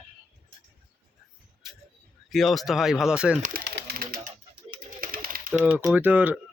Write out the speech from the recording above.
কি অবস্থা ভাই, ভালো আছেন? তো কবিতর।